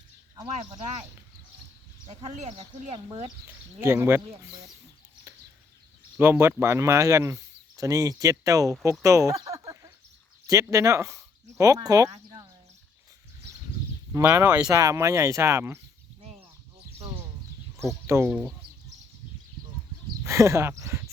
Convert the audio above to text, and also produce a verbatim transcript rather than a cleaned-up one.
เอาไว้บ่ได้ แต่คันเลี้ยงก็คือเลี้ยงเบิด เลี้ยงเบิด เลี้ยงเบิด รวมเบิดบานมาเฮือนสนี่เจ็ดโตหกโตเจ็ดเด้อเนาะ หกหก พี่น้องเอ้ย มาหน่อยสามมาใหญ่สาม แม่หกโต หกโต